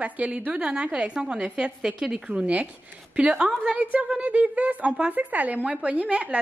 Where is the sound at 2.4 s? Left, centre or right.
Right.